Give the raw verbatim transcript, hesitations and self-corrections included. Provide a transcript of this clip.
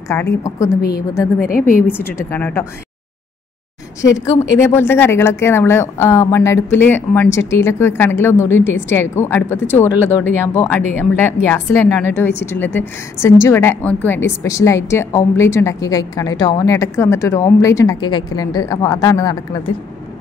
തക്കാളിയും ഒക്കെ ഒന്ന് വേവുന്നത് വരെ വേവിച്ചിട്ടെടുക്കണം കേട്ടോ. ശരിക്കും ഇതേപോലത്തെ കറികളൊക്കെ നമ്മൾ മണ്ണടുപ്പിൽ മൺചട്ടിയിലൊക്കെ വെക്കുകയാണെങ്കിൽ ഒന്നുകൂടി ടേസ്റ്റി ആയിരിക്കും. അടുപ്പത്ത് ചോറുള്ളതുകൊണ്ട് ഞാൻ ഇപ്പോൾ അടി നമ്മുടെ ഗ്യാസിൽ തന്നെയാണ് കേട്ടോ വെച്ചിട്ടുള്ളത്. സഞ്ജു ഇവിടെ ഓനക്ക് വേണ്ടി സ്പെഷ്യലായിട്ട് ഓംലേറ്റ് ഉണ്ടാക്കി കഴിക്കുകയാണ് കേട്ടോ. ഓൻ ഇടയ്ക്ക് വന്നിട്ട് ഒരു ഓംലേറ്റ് ഉണ്ടാക്കി കഴിക്കലുണ്ട്. അപ്പോൾ അതാണ് നടക്കുന്നത്.